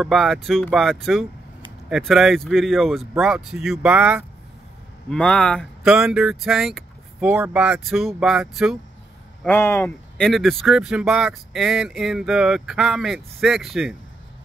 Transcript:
By 2x2. And today's video is brought to you by my Thundertank 4x2x2. In the description box and in the comment section,